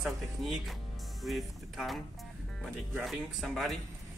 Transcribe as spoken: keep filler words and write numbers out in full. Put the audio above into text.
Technique with the thumb when they're grabbing somebody.